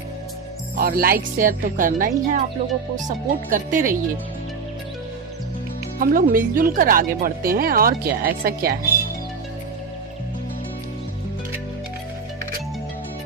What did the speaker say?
और like share तो करना ही है, आप लोगों को सपोर्ट करते रहिए। हम लोग मिलजुल कर आगे बढ़ते हैं, और क्या ऐसा क्या है।